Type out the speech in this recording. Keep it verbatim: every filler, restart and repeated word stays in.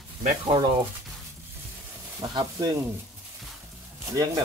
Black Coral นะครับ ซึ่ง เลี้ยงแบบ